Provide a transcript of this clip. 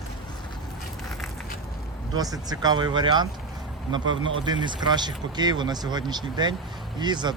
Досить цікавий варіант. Напевно, один із кращих по Києву на сьогоднішній день. І за